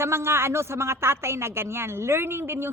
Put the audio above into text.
Sa mga tatay na ganyan, learning din yung